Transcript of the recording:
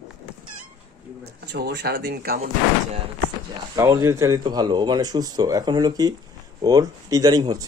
আচ্ছা, ও সারাদিন কামড় দিচ্ছে আর কামড় দিতে চাইলে তো ভালো, ও মানে সুস্থ। এখন হলো কি ওর টিদারিং হচ্ছে।